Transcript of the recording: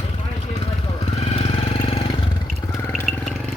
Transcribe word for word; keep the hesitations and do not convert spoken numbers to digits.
પાણી.